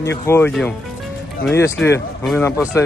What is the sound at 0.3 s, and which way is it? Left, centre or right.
Speech, centre.